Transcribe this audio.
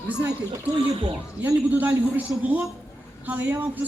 Ви знаєте, то є Бог. Я не буду далі говорити, що було, але я вам хочу.